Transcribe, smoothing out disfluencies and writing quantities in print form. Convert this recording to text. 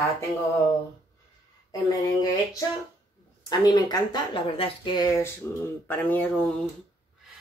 Tengo el merengue hecho. A mí me encanta, la verdad es que para mí es un